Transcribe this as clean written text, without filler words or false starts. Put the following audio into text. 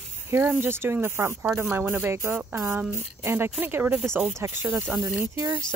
Here I'm just doing the front part of my Winnebago, and I couldn't get rid of this old texture that's underneath here, so